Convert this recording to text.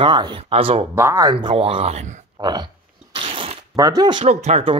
Also bei allen Brauereien. Bei der Schlucktaktung.